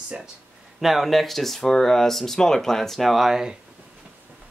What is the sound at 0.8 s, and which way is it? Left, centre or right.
Speech, centre.